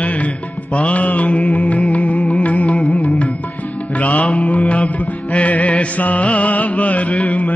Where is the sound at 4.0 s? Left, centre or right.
Left.